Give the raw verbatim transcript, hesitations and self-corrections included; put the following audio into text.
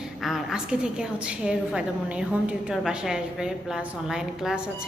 আর আজকে থেকে হচ্ছে রুফায়দা মনির হোম টিউটর বাসায় আসবে, plus online class আছে।